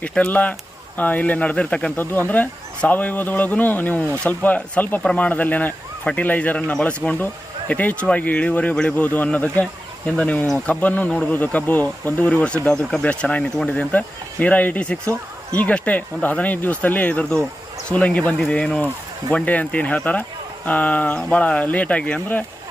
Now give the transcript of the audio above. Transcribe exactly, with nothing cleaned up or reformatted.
ಇಷ್ಟೆಲ್ಲ ಆ, ಇಲ್ಲಿ ನಡೆದಿರ್ತಕ್ಕಂಥದ್ದು. ಅಂದರೆ ಸಾವಯವದೊಳಗೂ ನೀವು ಸ್ವಲ್ಪ ಸ್ವಲ್ಪ ಪ್ರಮಾಣದಲ್ಲೇನೆ ಫರ್ಟಿಲೈಸರನ್ನು ಬಳಸಿಕೊಂಡು ಯಥೇಚ್ಛವಾಗಿ ಇಳುವರಿ ಬೆಳಿಬೋದು ಅನ್ನೋದಕ್ಕೆ ಇಂದ ನೀವು ಕಬ್ಬನ್ನು ನೋಡ್ಬೋದು. ಕಬ್ಬು ಒಂದೂವರೆ ವರ್ಷದ್ದಾದ್ರೂ ಕಬ್ಬು ಎಷ್ಟು ಚೆನ್ನಾಗಿ ನಿಂತ್ಕೊಂಡಿದೆ ಅಂತ. ಮೀರಾ ಏಯ್ಟಿ ಸಿಕ್ಸು ಈಗಷ್ಟೇ ಒಂದು ಹದಿನೈದು ದಿವಸದಲ್ಲಿ ಇದರದ್ದು ಸೂಲಂಗಿ ಬಂದಿದೆ. ಏನು ಗೊಂಡೆ ಅಂತ ಏನು ಹೇಳ್ತಾರೆ, ಭಾಳ ಲೇಟಾಗಿ ಅಂದರೆ.